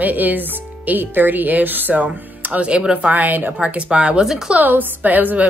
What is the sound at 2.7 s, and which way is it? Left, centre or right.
Speech, right.